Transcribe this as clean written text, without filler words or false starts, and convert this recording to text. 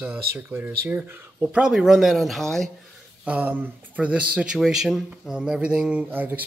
Circulator is here. We'll probably run that on high for this situation. Everything I've